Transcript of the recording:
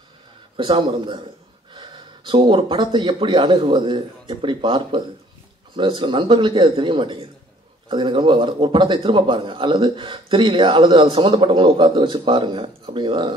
பேசாமல் இருந்தார். ஸோ ஒரு படத்தை எப்படி அணுகுவது, எப்படி பார்ப்பது அப்படின்னு சில நண்பர்களுக்கே அது தெரிய மாட்டேங்குது. அது எனக்கு ரொம்ப ஒரு படத்தை திரும்ப பாருங்கள், அல்லது தெரியலையா, அல்லது அது சம்மந்தப்பட்டவங்களை உட்காந்து வச்சு பாருங்கள் அப்படிங்கிறதான்.